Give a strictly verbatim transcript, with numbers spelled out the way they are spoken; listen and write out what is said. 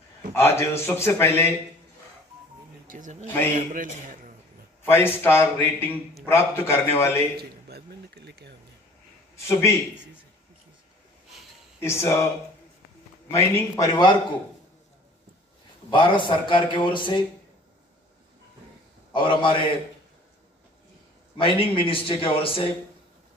आज सबसे पहले मैं five star rating प्राप्त करने वाले सभी इस माइनिंग परिवार को भारत सरकार की ओर से और हमारे माइनिंग मिनिस्ट्री की ओर से।